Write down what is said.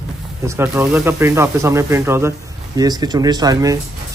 इसका ट्राउज़र का प्रिंट आपके सामने, प्रिंट ट्राउज़र, ये इसकी चुनरी स्टाइल में।